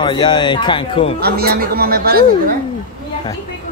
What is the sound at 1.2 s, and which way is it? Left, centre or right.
Speech, right.